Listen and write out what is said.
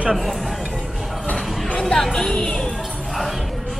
Ang dami.